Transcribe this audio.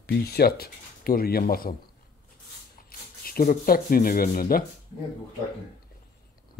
50, тоже Ямаха. Четырехтактный, наверное, да? Нет, двухтактный.